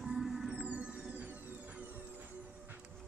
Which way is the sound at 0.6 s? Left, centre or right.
Right.